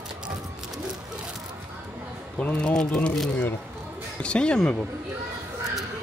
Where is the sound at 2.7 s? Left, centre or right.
Centre.